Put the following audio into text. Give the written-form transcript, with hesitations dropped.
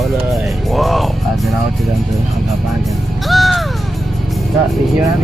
เลย ว้าวเดี๋ยวเราจะเดินทางกลับบ้านกัน ก็มีคิวนะ